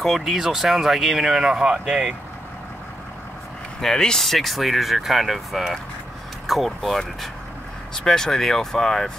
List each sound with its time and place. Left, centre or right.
0.0 s speech: centre
3.8 s speech: centre